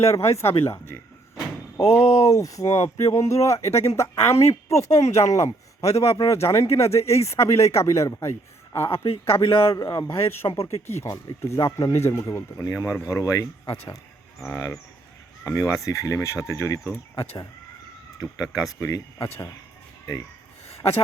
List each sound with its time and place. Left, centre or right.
0.0 s speech: left
9.4 s speech: left
9.7 s speech: left
11.6 s speech: left
11.9 s speech: left
15.4 s speech: left
18.5 s speech: left